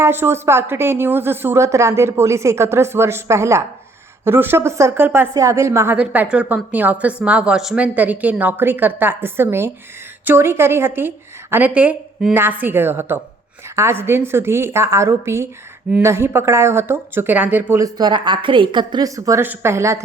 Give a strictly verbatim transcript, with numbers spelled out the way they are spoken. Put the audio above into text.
છો spark today news. Surat Rander પોલીસે એકત્રીસ વર્ષ પહેલા ઋષભ સર્કલ પાસે આવેલ મહાવીર પેટ્રોલ પંપની ઓફિસમાં વોચમેન તરીકે નોકરી કરતા ઇસમે ચોરી કરી હતી અને તે નાસી ગયો હતો. આજ દિન સુધી આ આરોપી નહીં પકડાયો હતો. જોકે રાંદેર પોલીસ દ્વારા આખરે એકત્રીસ વર્ષ પહેલા.